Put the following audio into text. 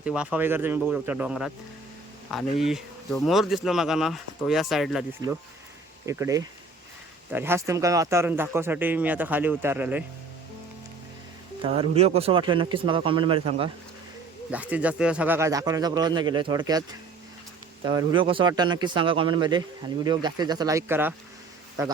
ते वाफा वगैरे तुम्ही बघू शकता डोंगरात. आणि जो मोर दिसलो मागा ना, तो या साईडला दिसलो इकडे. तर ह्याच तुमका वातावरण दाखवण्यासाठी मी आता खाली उतारलेलो आहे. तर व्हिडिओ कसं वाटलं नक्कीच मला कमेंटमध्ये सांगा. जास्तीत जास्त सगळं काय दाखवण्याचा प्रयत्न केला आहे थोडक्यात. तर व्हिडिओ कसं वाटतं नक्कीच सांगा कमेंटमध्ये आणि व्हिडिओ जास्तीत जास्त लाईक करा. तर.